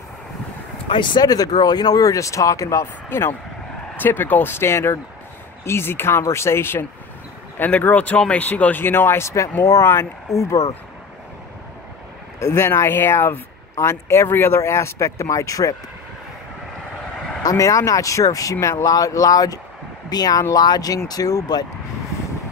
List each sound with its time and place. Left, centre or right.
1.1 s speech: left
3.1 s speech: left
7.8 s speech: left
12.4 s speech: left
17.4 s speech: left